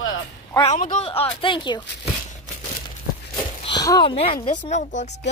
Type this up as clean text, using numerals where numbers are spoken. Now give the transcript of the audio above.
All right, I'm gonna go. Thank you. Oh man, this milk looks good.